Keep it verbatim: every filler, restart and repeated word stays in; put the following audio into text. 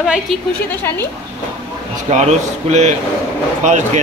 ভাই কি খুশি তো শানি? আজকে আরও স্কুলে ফার্স্ট।